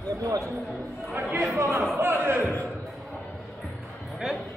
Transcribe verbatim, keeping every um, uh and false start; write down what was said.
Nie było cię. Tak jest, Okej?